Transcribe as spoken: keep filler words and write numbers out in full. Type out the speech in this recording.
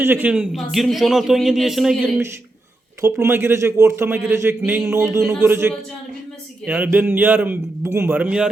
Girmiş on altı on yedi yaşına girmiş. Topluma girecek, ortama girecek, neyin ne olduğunu görecek. Olacağını bilmesi gerek. Yani ben yarın bugün varım, yarın.